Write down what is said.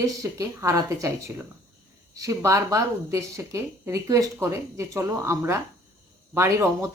উদ্দেশ্যকে হারাতে চাইছিল না। সে বারবার উদ্দেশ্যকে রিকোয়েস্ট করে যে চলো আমরা বাড়ির অমত।